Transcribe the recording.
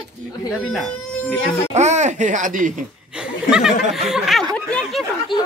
নিপিন্ধাবি না, নিপিন্ধো। আদি। আগতীয়াকে।